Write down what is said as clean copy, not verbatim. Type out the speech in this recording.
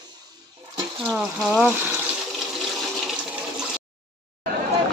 ಆಹಾ.